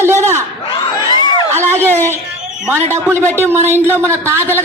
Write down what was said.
లేదా? అలాగే మన డబ్బులు పెట్టి మన ఇంట్లో మన తాతల.